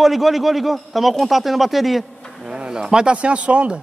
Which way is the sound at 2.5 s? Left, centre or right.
Right.